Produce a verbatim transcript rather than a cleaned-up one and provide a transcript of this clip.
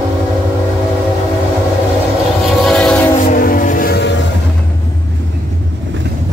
(no speech)